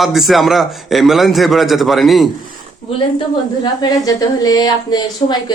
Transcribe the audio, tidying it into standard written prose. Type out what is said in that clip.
দিছে, আমরা এই মেলাদিন থেকে বেড়াতে যেতে পারিনি। বলেন তো বন্ধুরা, বেড়াতে যেতে হলে আপনি সময়।